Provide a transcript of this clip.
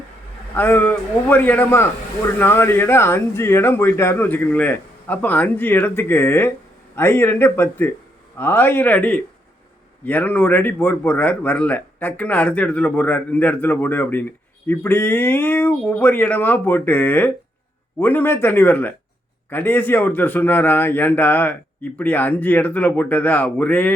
அது ஒவ்வொரு இடமா ஒரு 4 இடம் 5 இடம் போயிட்டாருன்னு வச்சுக்கோங்களேன். அப்போ 5 இடத்துக்கு 5 2 10, 1000 அடி, 200 அடி போர் போடுறார், வரல. டக்குன்னு அடுத்த இடத்துல போடுறார், இந்த இடத்துல போடு அப்படின்னு. இப்படி ஒவ்வொரு இடமா போட்டு ஒன்றுமே தண்ணி வரல. கடைசியாக ஒருத்தர் சொன்னாராம், ஏண்டா இப்படி 5 இடத்துல போட்டதா ஒரே